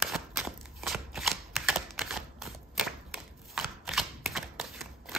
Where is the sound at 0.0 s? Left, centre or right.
Centre.